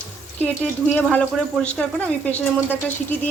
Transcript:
কেটে ধুয়ে ভালো করে পরিষ্কার করে আমি প্রেশারের মধ্যে একটা সিটি দিয়ে।